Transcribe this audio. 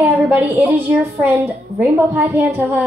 Hey everybody, it is your friend Rainbow Pie Pantoja.